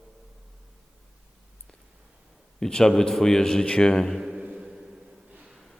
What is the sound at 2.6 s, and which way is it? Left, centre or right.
A man's voice, centre.